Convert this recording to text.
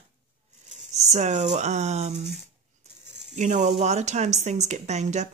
So, you know, a lot of times things get banged up.